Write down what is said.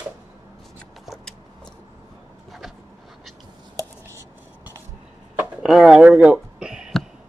All right, here we go.